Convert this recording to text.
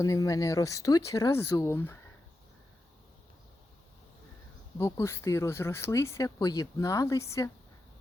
Вони в мене ростуть разом, бо кусти розрослися, поєдналися.